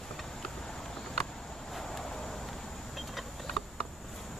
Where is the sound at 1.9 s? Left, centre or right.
Left.